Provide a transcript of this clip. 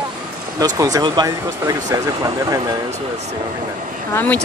Los consejos básicos para que ustedes se puedan defender en su destino final. Muchas